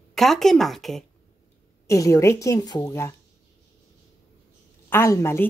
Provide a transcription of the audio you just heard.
Cache Mache e le orecchie in fuga. Alma.